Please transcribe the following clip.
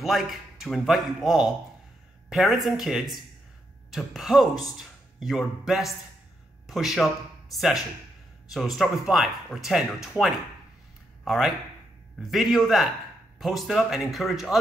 Like to invite you all, parents and kids, to post your best push-up session. So start with 5 or 10 or 20, all right? Video that, post it up and encourage others.